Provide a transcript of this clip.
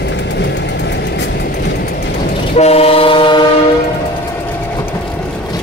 (no speech)